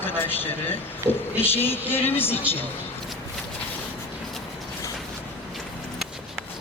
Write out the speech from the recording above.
Arkadaşları ve şehitlerimiz için.